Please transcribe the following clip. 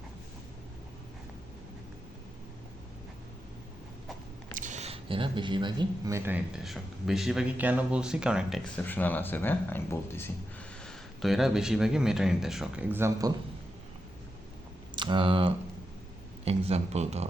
এরা বেশিরভাগই মেটা নির্দেশক। বেশিরভাগই কেন বলছি? কারণ একটা এক্সেপশনাল আছে ভাইয়া, আমি বলতেছি। তো এরা বেশিরভাগই মেটা নির্দেশক। এক্সাম্পল ধরো।